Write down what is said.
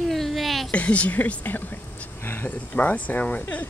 It's your sandwich. It's my sandwich.